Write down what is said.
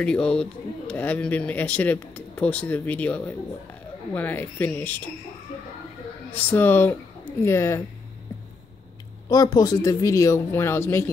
Pretty old. I haven't been. I should have posted the video when I finished. So yeah, or posted the video when I was making.